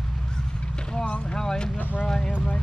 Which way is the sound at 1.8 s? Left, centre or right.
Left.